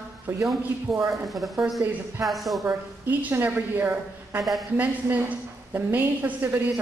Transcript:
for Yom Kippur, and for the first days of Passover each and every year. And at commencement, the main festivities